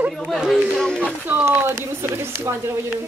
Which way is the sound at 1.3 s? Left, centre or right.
Right.